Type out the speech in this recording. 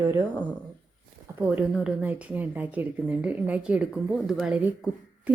അപ്പോൾ ഓരോന്നോരോന്നായിട്ട് ഞാൻ ഉണ്ടാക്കിയെടുക്കുന്നുണ്ട്. ഉണ്ടാക്കിയെടുക്കുമ്പോൾ ഇത് വളരെ കുത്തി